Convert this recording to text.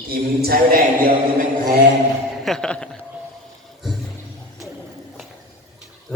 กิมใช้ไม่ได้อย่างเดียวคือแม่งแพง